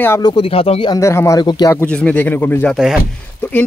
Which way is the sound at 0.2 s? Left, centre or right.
Left.